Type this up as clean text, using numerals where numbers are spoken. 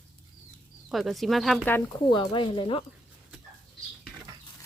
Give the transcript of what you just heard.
ข่อยก็สิมาทำการคั่วไว้เลยเนาะ